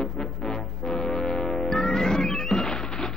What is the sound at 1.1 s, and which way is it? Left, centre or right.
Music, centre.